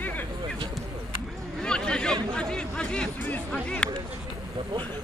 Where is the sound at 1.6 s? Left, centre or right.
Centre.